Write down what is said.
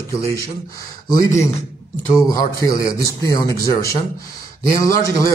Circulation, leading to heart failure, dyspnea on exertion. The enlarging left